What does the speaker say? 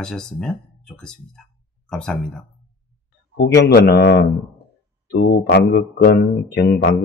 하셨으면 좋겠습니다. 감사합니다. 후경근은 두 방극근, 경방극.